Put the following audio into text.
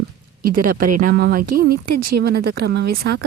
ಇದರ ಪರಿಣಾಮವಾಗಿ ನಿತ್ಯ ಜೀವನದ ಕ್ರಮವೇ ಸಾಕಷ್ಟು.